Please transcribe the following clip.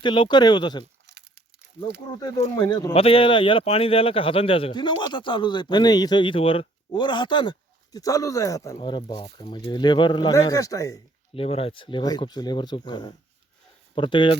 ते लवकर हे होत असेल. लवकर होते, 2 महिन्यात. आता याला पाणी द्यायला का हाताने द्यायचं का? ती ना आता चालूच आहे. नाही नाही, इथं वर. वर हातानं, ती चालूच आहे हातानं. अरे बापरे, म्हणजे लेबर लागणार. लय कष्ट आहे. लेबर आहेच, लेबर खूप, लेबर खूप प्रत्येक.